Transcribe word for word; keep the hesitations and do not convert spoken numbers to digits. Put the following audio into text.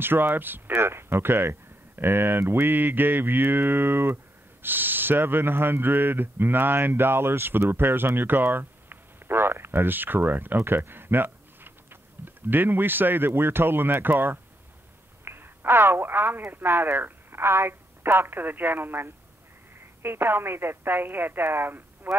Stripes? Yes. Okay. And we gave you seven hundred nine dollars for the repairs on your car? Right. That is correct. Okay. Now, didn't we say that we're totaling that car? Oh, I'm his mother. I talked to the gentleman. He told me that they had, um, well,